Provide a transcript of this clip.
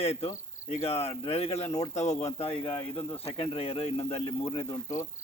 ಆಯಿತು. ಈಗ ಡ್ರೈಯರ್ಗಳನ್ನ ನೋಡ್ತಾ ಹೋಗುವಂತ. ಈಗ ಇದೊಂದು ಸೆಕೆಂಡ್ ಡ್ರೈಯರ್, ಇನ್ನೊಂದು ಅಲ್ಲಿ ಮೂರನೇದು ಉಂಟು.